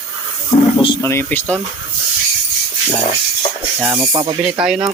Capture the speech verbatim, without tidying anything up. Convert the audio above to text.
Tapos ito na yung piston. Ayan. Kaya magpapabili tayo ng